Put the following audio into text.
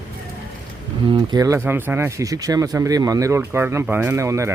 കേരള സംസ്ഥാന ശിശുക്ഷേമ സമിതി മന്ദിരോദ്ഘാടനം 11/1.